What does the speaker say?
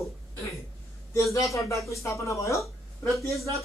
तेजनाथ अड्डाको स्थापना भयो र तेजनाथ।